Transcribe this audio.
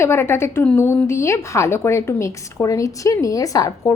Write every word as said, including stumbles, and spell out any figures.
এবার এটাতে একটু নুন দিয়ে ভালো করে একটু মিক্সড করে নিচ্ছি, নিয়ে সার্ভ করব।